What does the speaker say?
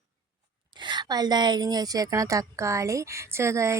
വലുതായി അരിഞ്ഞ് വെച്ചേക്കണ തക്കാളി, ചെറുതായി.